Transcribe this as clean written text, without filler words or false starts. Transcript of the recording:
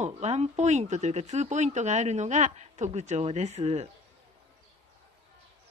ワンポイントというか2ポイントがあるのが特徴です。